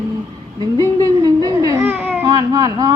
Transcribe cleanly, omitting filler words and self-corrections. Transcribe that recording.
ดึงดึงดึงดึงดึงดึงฮ้อนฮ้อนฮ้อน